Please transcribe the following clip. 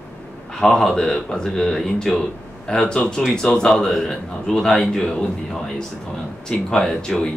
好好的把这个饮酒，还要注意周遭的人哈，如果他饮酒有问题的话，也是同样尽快的就医。